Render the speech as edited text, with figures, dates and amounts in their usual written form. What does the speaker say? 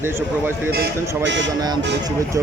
দেশ ও প্রবাস থেকে দেখছেন সবাইকে জানাই আন্তরিক শুভেচ্ছা।